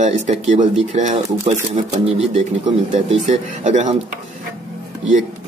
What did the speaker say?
इसका केबल दिख रहा है, ऊपर से हमें पन्नी भी देखने को मिलता है। तो इसे अगर हम ये